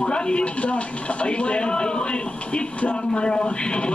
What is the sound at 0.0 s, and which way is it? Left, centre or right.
A man's voice, left.